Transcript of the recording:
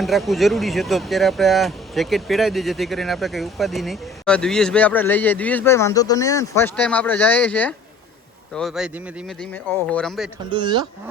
રાખવું જરૂરી છે. તો અત્યારે આપણે આ જેકેટ પહેરાવી દઈએ, જેથી કરીને આપણે કંઈ ઉપાધિ નહીં. દિવ્યેશભાઈ આપણે લઈ જઈએ. દિવ્યેશભાઈ, વાંધો તો નહીં? ફર્સ્ટ ટાઈમ આપણે જઈએ છે. તો હવે ભાઈ ધીમે ધીમે ધીમે. ઓહો, રંબે ઠંડુ છે.